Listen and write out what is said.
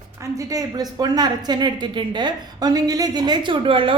5 table spoon നിറച്ചന്നെ എടുത്തിട്ടുണ്ട്. ഒന്നെങ്കിൽ ഇതിൽ ചൂടുവെള്ളം.